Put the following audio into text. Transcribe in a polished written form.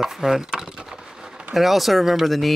The front. And I also remember the name.